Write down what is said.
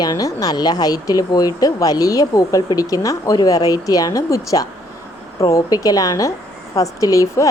നല്ല ഹൈറ്റിൽ പോയിട്ട് വലിയ പൂക്കൾ പിടിക്കുന്ന ഒരു വെറൈറ്റിയാണ് ബുച്ച. ട്രോപ്പിക്കലാണ് ഫസ്റ്റ് ലീഫ്.